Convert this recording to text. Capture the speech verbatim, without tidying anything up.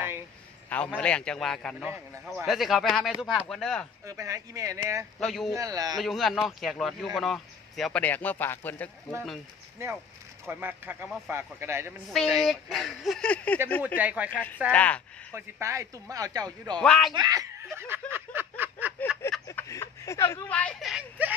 เอามื้อแลงจังว่ากันเนาะ แล้วสิเขาไปหาแม่สุภาพก่อนเด้อ เออไปหาอีแม่เนี่ย เราอยู่เราอยู่เฮือนเนาะแขกหลอดอยู่บ่เนาะเสียปลาแดกเมื่อฝากเพิ่นจักปุกหนึง แนวข่อยมาคักเอามาฝากข่อยกระไดจะมันหูใจข่อยคักจะมันหูใจข่อยคักซ่า จ้า ข่อยสิป้าไอ้ตุ่มมาเอาเจ้าอยู่ดอก ว้าย เจ้าคือไว้แห้งแท้